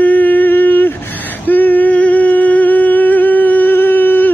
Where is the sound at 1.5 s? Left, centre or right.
Left.